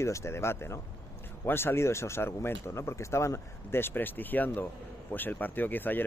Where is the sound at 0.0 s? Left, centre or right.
Left.